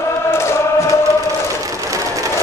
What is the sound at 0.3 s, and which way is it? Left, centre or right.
Chant, left.